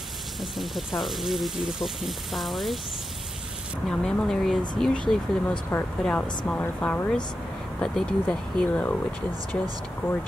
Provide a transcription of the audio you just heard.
This one puts out really beautiful pink flowers. Now Mammillarias usually for the most part put out smaller flowers, but they do the halo, which is just gorgeous.